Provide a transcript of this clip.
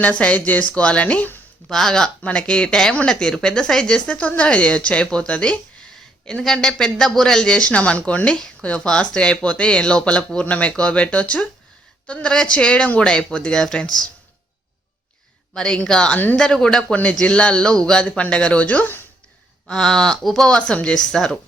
Size చేసుకోవాలని బాగా మనకి టైం ఉన్న తీరు. పెద్ద సైజ్ చేస్తే తొందరగా చేయొచ్చు, అయిపోతుంది. ఎందుకంటే పెద్ద బూరెలు చేసినాం అనుకోండి కొంచెం ఫాస్ట్గా అయిపోతే, లోపల పూర్ణం ఎక్కువ పెట్టవచ్చు, తొందరగా చేయడం కూడా అయిపోద్ది కదా ఫ్రెండ్స్. మరి ఇంకా అందరూ కూడా కొన్ని జిల్లాల్లో ఉగాది పండగ రోజు ఉపవాసం చేస్తారు.